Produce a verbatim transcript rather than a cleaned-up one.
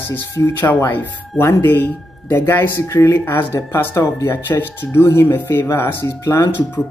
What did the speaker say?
His future wife. One day, the guy secretly asked the pastor of their church to do him a favor as he planned to propose.